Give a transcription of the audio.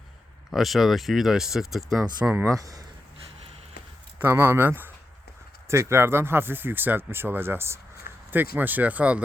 Aşağıdaki vidayı sıktıktan sonra tamamen tekrardan hafif yükseltmiş olacağız. Tek maşaya kaldı.